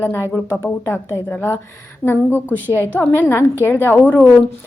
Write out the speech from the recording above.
ನಾಯಿಗಳು ಪಾಪ ಊಟ ಹಾಕ್ತಾಯಿದ್ರಲ್ಲ, ನನಗೂ ಖುಷಿ ಆಯಿತು. ಆಮೇಲೆ ನಾನು ಕೇಳಿದೆ ಅವರು.